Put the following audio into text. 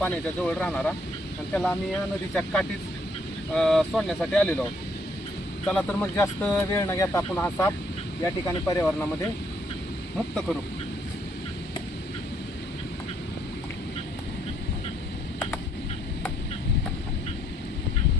पाण्याच्या जवळ राहणारा, आणि त्याला आम्ही या नदीच्या काठीच सोडण्यासाठी आलेलो आहोत. चला तर मग जास्त वेळ न घेता आपण हा साप या ठिकाणी पर्यावरणामध्ये मुक्त करू.